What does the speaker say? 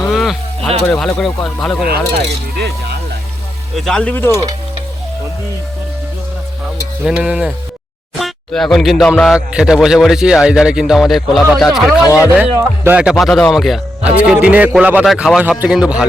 ভালো করে ভালো করে ভালো করে ভালো করে। জাল দিবি তো। নে নে নে নে। তো এখন কিন্তু আমরা খেতে বসে পড়েছি, আর এধারে কিন্তু আমাদের কলা পাতা আজকে খাওয়া হবে। দাও একটা পাতা দাও আমাকে। আজকের দিনে কলা পাতা খাওয়া সবচেয়ে কিন্তু ভালো।